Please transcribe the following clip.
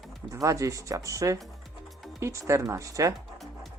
23 i 14.